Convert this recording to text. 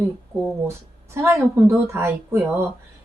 있고 뭐 생활용품도 다 있고요.